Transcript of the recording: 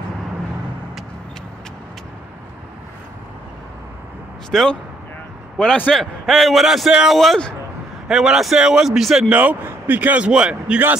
Still? Yeah. What I said? Hey, what I say I was? Hey, what I say I was? You said no because what? You got